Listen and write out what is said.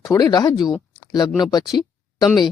થોડી રાહ જુઓ. લગ્ન પછી તમે.